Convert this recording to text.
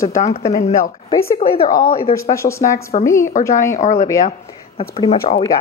To dunk them in milk. Basically, they're all either special snacks for me or Johnny or Olivia. That's pretty much all we got.